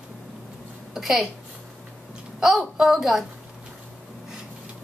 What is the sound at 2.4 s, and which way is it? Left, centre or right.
Speech, centre.